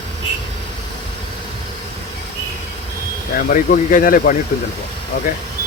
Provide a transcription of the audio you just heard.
ക്യാമറയ്ക്ക് നോക്കിക്കഴിഞ്ഞാലേ പണി കിട്ടും ചിലപ്പോൾ. ഓക്കെ.